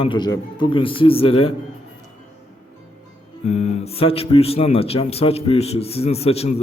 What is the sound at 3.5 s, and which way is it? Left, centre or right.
Speech, left.